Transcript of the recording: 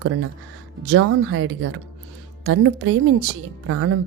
John hide గారు తన్ను ప్రేమించి ప్రాణం.